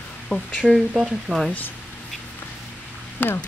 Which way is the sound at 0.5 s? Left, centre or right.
Centre.